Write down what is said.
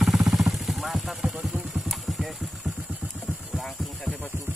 Mantap ya bosku. Oke, langsung saja bosku.